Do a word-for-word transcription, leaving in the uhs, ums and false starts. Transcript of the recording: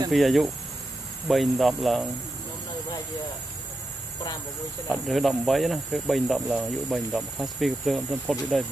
ពីអាយុបី ដប់ឡើង ខ្ញុំនៅប្រហែលជាប្រាំ ប្រាំមួយឆ្នាំ អត់ឬដប់ប្រាំបីណាគឺបី ដប់ឡើងអាយុបី ដប់ខាងស្ពីកំភ្លើងអត់ទាន់ផុតពីដី។